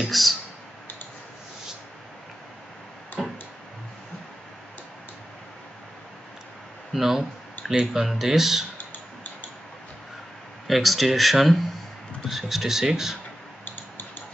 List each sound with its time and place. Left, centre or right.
0.1 s speech: centre
3.2 s tick-tock: centre
6.9 s speech: centre
8.7 s tick: left
10.7 s speech: centre
13.7 s a sound: left